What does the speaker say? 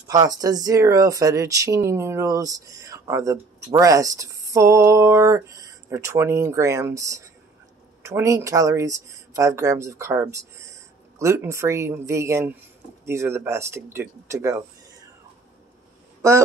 Pastazero fettuccine noodles are the best for, they're 20 grams, 20 calories, 5 grams of carbs. Gluten-free, vegan. These are the best to go. But